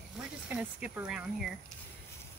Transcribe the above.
We're just going to skip around here.